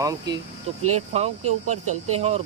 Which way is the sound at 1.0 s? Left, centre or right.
Right.